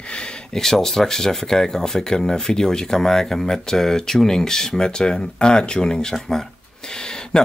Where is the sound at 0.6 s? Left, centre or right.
Centre.